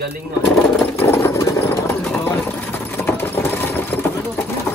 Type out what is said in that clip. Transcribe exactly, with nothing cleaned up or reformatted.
Galing nun.